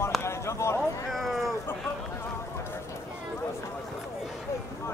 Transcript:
Jump on it.